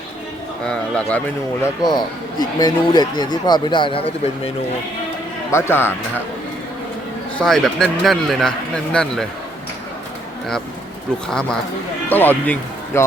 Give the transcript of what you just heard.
หลากหลายเมนูแล้วก็อีกเมนูเด็ดเนี่ยที่พลาดไม่ได้นะฮะก็จะเป็นเมนู บ๊ะจ่างนะฮะ ไส้แบบแน่น ๆ เลยนะ แน่น ๆ เลย นะครับ ลูกค้ามาตลอดจริงยอม